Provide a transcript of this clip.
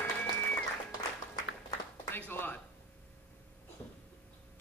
Thanks a lot.